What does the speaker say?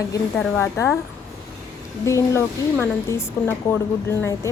మగ్గిన తర్వాత దీనిలోకి మనం తీసుకున్న కోడిగుడ్లను అయితే